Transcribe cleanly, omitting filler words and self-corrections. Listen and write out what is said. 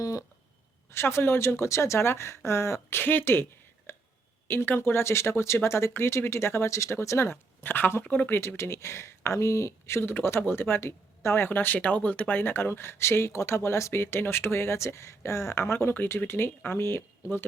সাফল্য অর্জন করছে, আর যারা খেটে ইনকাম করার চেষ্টা করছে বা তাদের ক্রিয়েটিভিটি দেখাবার চেষ্টা করছে, না না, আমার কোনো ক্রিয়েটিভিটি নেই। আমি শুধু দুটো কথা বলতে পারি, তাও এখন আর সেটাও বলতে পারি না, কারণ সেই কথা বলার স্পিরিটটাই নষ্ট হয়ে গেছে। আমার কোনো ক্রিয়েটিভিটি নেই, আমি বলতে।